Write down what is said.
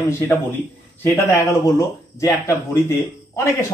আমি সেটা বলি। সেটা দেখা গেল বললো যে একটা ঘড়িতে অনেকে।